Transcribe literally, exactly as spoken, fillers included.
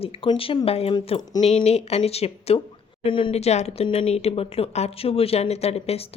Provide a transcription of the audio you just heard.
కొంచెం భయంతో నేనే అని చెప్తూ నుండి జారుతున్న నీటి బొట్లు అర్చు భుజాన్ని తడిపేస్తూ.